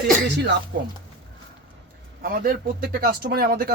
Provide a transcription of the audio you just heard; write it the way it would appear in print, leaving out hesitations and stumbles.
Sell বেশি লাভ কম। আমাদের প্রত্যেকটা কাস্টমারই আমাদের।